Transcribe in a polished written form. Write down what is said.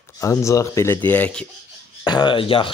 Ancaq belə deyək, yaxşı.